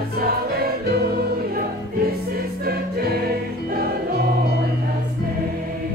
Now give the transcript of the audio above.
Hallelujah, this is the day the Lord has made.